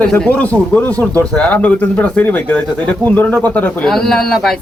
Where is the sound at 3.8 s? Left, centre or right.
Centre.